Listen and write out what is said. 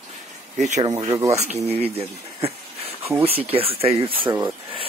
Вечером уже глазки не видят. Усики остаются вот.